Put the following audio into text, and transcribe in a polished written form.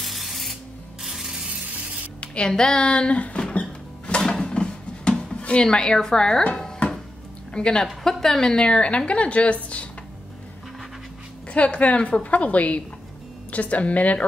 And then in my air fryer, I'm gonna put them in there and I'm gonna just cook them for probably just a minute or